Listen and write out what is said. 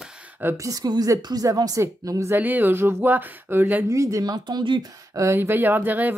Puisque vous êtes plus avancé. Donc vous allez, je vois la nuit des mains tendues. Il va y avoir des rêves.